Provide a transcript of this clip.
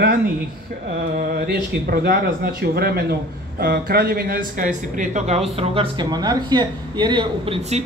Ranijih riječkih brodara, znači u vremenu Kraljevine SKS i prije toga Austro-Ugarske monarhije, jer je u principu